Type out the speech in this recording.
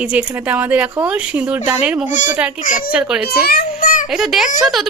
এই যে এখানে তো আমাদের এখন সিঁদুর দানের মুহূর্তটা আর কি ক্যাপচার করেছে। এই তো দেখছো তো।